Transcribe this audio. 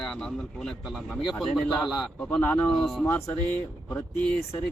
ನನ್ನ ಫೋನ್ ಎತ್ತಲ್ಲ, ನಮಗೆ ಫೋನ್ ಅದೇನಿಲ್ಲ. ಬರ್ತಾವಲ್ಲ. ಪಾಪ ನಾನು ಸುಮಾರು ಸರಿ ಪ್ರತಿ ಸರಿ.